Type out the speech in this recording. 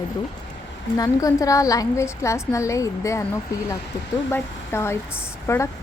ಇದ್ರು. ನನಗೊಂಥರ ಲ್ಯಾಂಗ್ವೇಜ್ ಕ್ಲಾಸ್ನಲ್ಲೇ ಇದ್ದೆ ಅನ್ನೋ ಫೀಲ್ ಆಗ್ತಿತ್ತು, but it's product.